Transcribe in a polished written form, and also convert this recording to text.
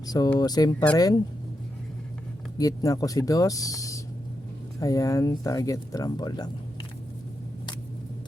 So, same pa rin. Gitna ko si 2. Ayan, target rumble lang.